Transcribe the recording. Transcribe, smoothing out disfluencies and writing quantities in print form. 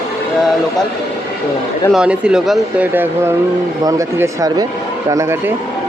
Local. তো এটা non AC local. তো এটা এখন বনগাঁ থেকে ছাড়বে রানাঘাটে।